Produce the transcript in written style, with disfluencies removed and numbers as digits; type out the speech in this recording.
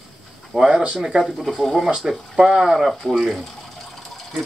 Ο αέρας είναι κάτι που το φοβόμαστε πάρα πολύ.